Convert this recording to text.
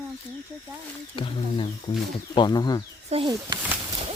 Koj lub nees kuv nyuam qhuav pom no ha.